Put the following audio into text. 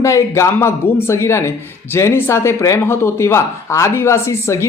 એક ગામમાં ગુમ સગીરાને જેની સાથે પ્રેમ હતો તેવા આદિવાસી સગીર.